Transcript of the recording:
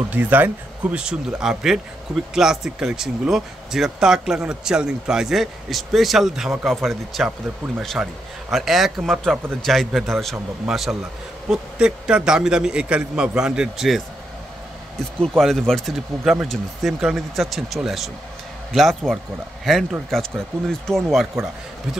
Design খুবই সুন্দর update, খুবই ক্লাসিক কালেকশনগুলো, যেটা তাক লাগানো চ্যালেঞ্জিং প্রাইজে স্পেশাল ধামাকা অফারে দিচ্ছে আপনাদের পূর্ণিমা শাড়ি। আর একমাত্র আপনাদের জাহিদ ভাইয়ের দ্বারা সম্ভব মাশাল্লাহ। প্রত্যেকটা দামি দামি একারিজমা ব্র্যান্ডের dress school college varsity প্রোগ্রামের জন্য সেম কালার নিতে চাচ্ছেন, চলে আসুন। গ্লাস ওয়ার্ক করা, হ্যান্ড ওয়ার্ক কাজ করা, কোনদিন স্টোন ওয়ার্ক করা, ভিতরে।